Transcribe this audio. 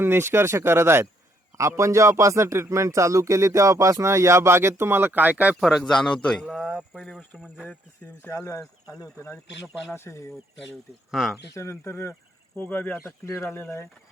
निष्कर्ष करत आहेत. आपण जेव्हापासून ट्रीटमेंट चालू केली तेव्हापासून या बागेत तुम्हाला काय काय फरक जाणवतोय? मला पहिली गोष्ट म्हणजे CMC आले आले होते ना, पूर्ण पान असे हे झाले होते. त्याच्यानंतर पोगा बी आता क्लिअर आलेला आहे.